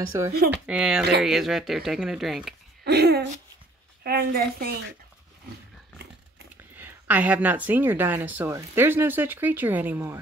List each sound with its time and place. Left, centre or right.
0.5 s speech: centre
2.8 s a woman's voice: right
6.8 s a woman's voice: centre